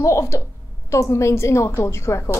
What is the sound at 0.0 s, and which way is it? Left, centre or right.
A woman's voice, left.